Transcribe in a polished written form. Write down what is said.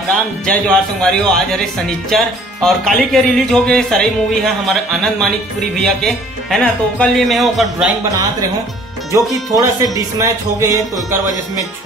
राम, जय जोहार संगवारी हो। आज हरे शनिचर और काली के रिलीज हो गए सरई मूवी है हमारे आनंद मानिकपुरी भैया के, है ना। तो ओकर लिए मैं ओकर ड्राइंग बनात रहे हूँ, जो कि थोड़ा से डिसमैच हो गए है, तो एकर वजह से मैं।